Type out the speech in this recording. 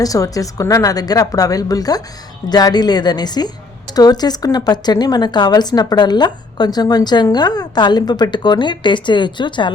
Store చేసుకున్నా. నా దగ్గర అప్పుడు అవైలబుల్గా జాడీ లేదనేసి. స్టోర్ చేసుకున్న పచ్చడిని మనకు కావాల్సినప్పుడల్లా కొంచెం కొంచెంగా తాలింపు పెట్టుకొని టేస్ట్ చేయొచ్చు. చాలా.